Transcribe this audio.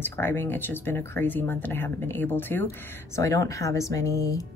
Transcribing. It's just been a crazy month and I haven't been able to. So I don't have as many.